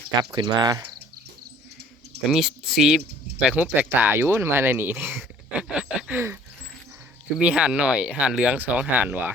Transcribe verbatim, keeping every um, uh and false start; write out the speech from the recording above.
กลับขึ้นมา ก็มีสีแปลกหูแปลกตาอยู่มาในนี้ คือมีห่านหน่อยห่านเหลืองสองห่านว่ะ